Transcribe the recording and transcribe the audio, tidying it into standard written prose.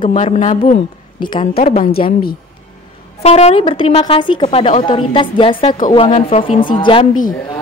Gemar Menabung di kantor Bank Jambi. Fahrori berterima kasih kepada Otoritas Jasa Keuangan Provinsi Jambi.